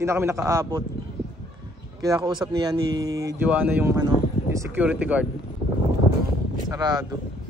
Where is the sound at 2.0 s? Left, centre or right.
Centre.